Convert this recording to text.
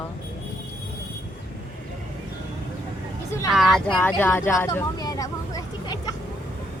આજા આજા આજા આજા. Mummy એના.